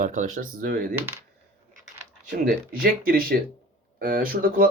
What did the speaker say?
Arkadaşlar, size öyle diyeyim. Şimdi jack girişi şurada kulak.